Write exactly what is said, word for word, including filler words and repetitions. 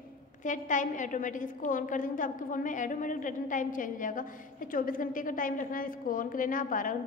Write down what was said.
Set time automatic, इसको on कर देंगे तो आपके फ़ोन में automatic date and time change हो जाएगा। या चौबीस घंटे का टाइम रखना है इसको ऑन कर लेना, बारह घंटे।